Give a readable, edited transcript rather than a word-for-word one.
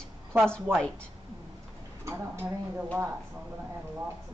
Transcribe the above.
plus white. I don't have any of the light, so I'm gonna add lots of.